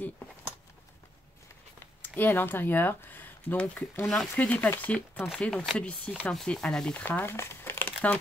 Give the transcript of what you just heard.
Et à l'intérieur, donc on n'a que des papiers teintés. Donc celui-ci teinté à la betterave,